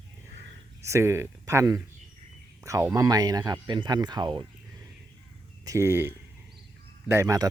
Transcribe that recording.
ซื้อพันธุ์ เขามาใหม่นะครับ เป็นพันธุ์เขา ที่ ได้มาตร